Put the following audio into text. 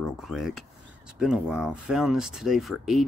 Real quick. It's been a while. Found this today for